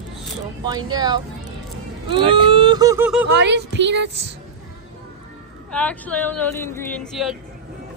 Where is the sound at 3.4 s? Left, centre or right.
Right.